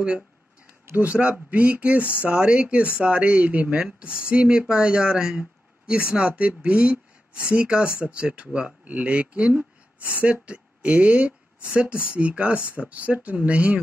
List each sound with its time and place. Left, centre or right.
0.9 s speech: right